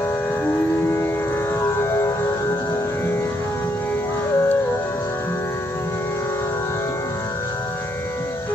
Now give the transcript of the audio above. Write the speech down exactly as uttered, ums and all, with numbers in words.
(no speech)